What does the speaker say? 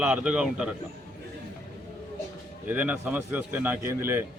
అరుదుగా ఉంటారు అట్లా. ఏదైనా సమస్య వస్తే నాకేందిలే.